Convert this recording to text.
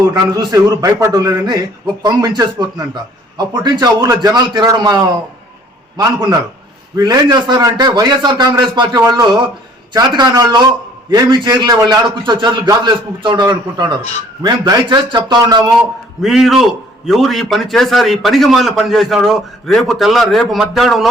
నన్ను చూస్తే ఎవరు భయపడడం లేదని ఒక కొమ్మ మించేసిపోతుందంట. అప్పటి నుంచి ఆ ఊర్లో జనాలు తిరగడం మానుకున్నారు. వీళ్ళు ఏం చేస్తారంటే వైఎస్ఆర్ కాంగ్రెస్ పార్టీ వాళ్ళు చేతకాని వాళ్ళు ఏమీ చేయలే, వాళ్ళు ఆడ కూర్చో చేతులు గాజులు వేసుకుని కూర్చోన్నారు అనుకుంటున్నారు. మేము దయచేసి చెప్తా ఉన్నాము, మీరు ఎవరు ఈ పని చేశారు, ఈ పనికి మాలిన పని చేసినారో రేపు మధ్యాహ్నంలో.